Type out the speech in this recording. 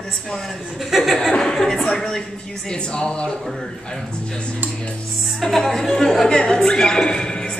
This one, and it's like really confusing. It's all out of order. I don't suggest using it. Okay, let's not use.